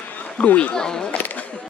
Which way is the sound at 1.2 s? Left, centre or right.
Left.